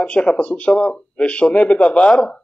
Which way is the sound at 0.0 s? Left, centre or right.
Centre.